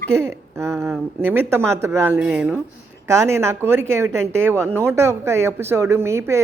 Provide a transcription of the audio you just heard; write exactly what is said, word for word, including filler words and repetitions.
నిమిత్త మాత్రురాలిని నేను. కానీ నా కోరిక ఏమిటంటే నూట ఒక ఎపిసోడు మీ పే.